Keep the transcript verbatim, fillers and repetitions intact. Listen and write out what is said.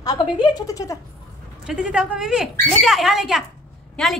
आपका बेबी है छोटा छोटा छोटा छोटा आपका बेबी लेके आ, यहाँ लेके आ, यहाँ।